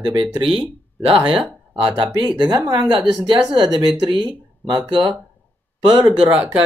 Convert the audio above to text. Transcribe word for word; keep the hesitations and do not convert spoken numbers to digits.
Ada bateri lah ya. Ha, tapi dengan menganggap dia sentiasa ada bateri, maka pergerakan.